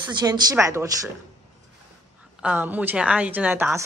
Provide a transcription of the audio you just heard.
4700多尺。目前阿姨正在打扫。